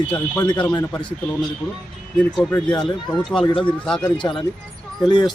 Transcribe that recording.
చాలా ఇబ్బందికరమైన పరిస్థితుల్లో ఉన్నది. ఇప్పుడు దీన్ని కోఆపరేట్ చేయాలి, ప్రభుత్వాలు కూడా దీన్ని సహకరించాలని తెలియజేస్తూ.